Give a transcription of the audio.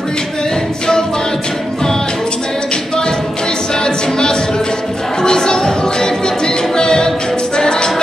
Everything, so I took my old man's advice. 3 sad semesters. It was only 15 grand. Spending.